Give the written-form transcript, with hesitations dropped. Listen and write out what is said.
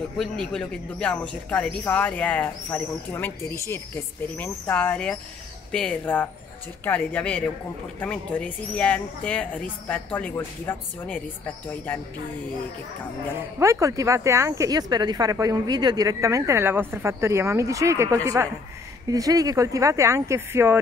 Quindi quello che dobbiamo cercare di fare è fare continuamente ricerche e sperimentare per cercare di avere un comportamento resiliente rispetto alle coltivazioni e rispetto ai tempi che cambiano. Voi coltivate anche, io spero di fare poi un video direttamente nella vostra fattoria, ma mi dicevi che coltivate anche fiori.